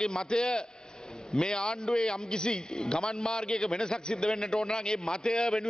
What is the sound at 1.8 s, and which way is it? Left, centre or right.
Speech, centre.